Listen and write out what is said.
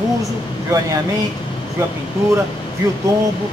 Uso, viu o alinhamento, viu a pintura, viu o tombo.